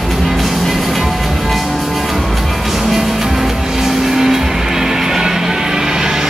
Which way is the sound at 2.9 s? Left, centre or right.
Centre.